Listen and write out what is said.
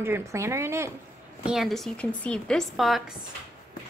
And planner in it. And as you can see, this box